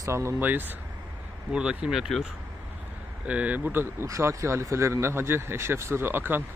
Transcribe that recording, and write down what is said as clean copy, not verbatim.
Kabristanlığındayız. Burada kim yatıyor? Burada Uşaki halifelerinden Hacı Eşref Sırrı Akan.